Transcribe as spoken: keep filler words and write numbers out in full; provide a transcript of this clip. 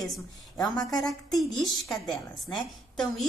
É uma característica delas, né? Então,